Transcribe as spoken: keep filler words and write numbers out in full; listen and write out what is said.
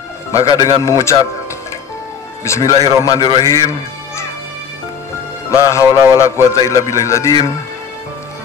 Maka dengan mengucap Bismillahirrahmanirrahim, la haula wala quwata illa billahil azim.